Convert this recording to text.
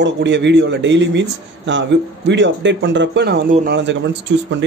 போடக்கூடிய வீடியோவில் daily means நான் வீடியோ அப்டேட் பண்ணுறப்ப நான் வந்து ஒரு 4-5 கமெண்ட்ஸ் சூஸ் பண்ணி.